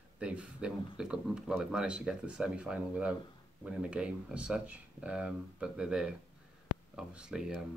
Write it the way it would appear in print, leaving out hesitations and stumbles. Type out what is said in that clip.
They've managed to get to the semi-final without winning a game as such, but they're there. Obviously,